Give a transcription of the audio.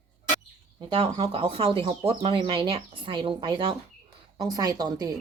นี่เจ้า เฮาก็เอาข้าวตี้เฮาปดมาใหม่ๆ เนี่ย ใส่ลงไปเจ้า ต้องใส่ต๋อนตี้